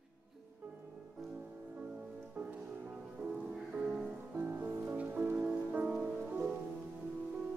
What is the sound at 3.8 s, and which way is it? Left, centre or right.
Music, right.